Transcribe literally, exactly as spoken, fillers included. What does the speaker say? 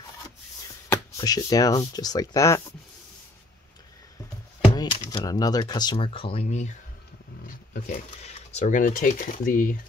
Push it down just like that. All right, I've got another customer calling me. Okay, so we're gonna take the